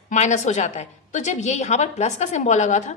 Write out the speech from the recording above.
Minus हो जाता है। तो जब ये यहाँ पर प्लस का सिंबल लगा था।